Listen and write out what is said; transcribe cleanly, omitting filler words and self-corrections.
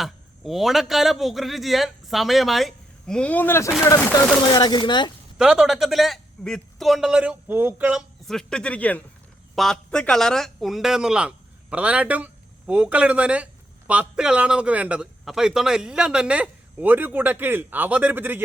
ഓണക്കാല പൂക്കൃഷി ചെയ്യാൻ സമയമായി. 3 ലക്ഷം രൂപയുടെ വിത്താണ് തയ്യാറാക്കിയിരിക്കണേ. ഇത്ര തുടക്കത്തിലെ വിത്ത് കൊണ്ടുള്ളൊരു പൂക്കളം സൃഷ്ടിച്ചിരിക്കുകയാണ്. 10 കളറ് ഉണ്ട് എന്നുള്ളതാണ്. പ്രധാനമായിട്ടും പൂക്കളിടുന്നതിന് 10 കളറാണ് നമുക്ക് വേണ്ടത്. അപ്പൊ ഇത്തവണ എല്ലാം തന്നെ ഒരു കുടക്കീഴിൽ അവതരിപ്പിച്ചിരിക്കുക.